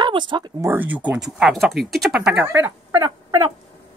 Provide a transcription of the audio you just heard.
I was talking. Where are you going to? I was talking to you. Get your butt back out. Right now. Right now. Right now.